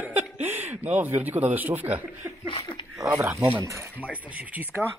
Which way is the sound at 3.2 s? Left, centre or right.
Right.